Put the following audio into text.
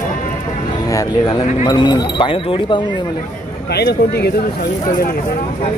नाही यार, लय झालं मला. पाय ना, जोडी पाहून घे मला. काय ना, कोणती घेतो तू सांगून, तेवढ्याला घेतो.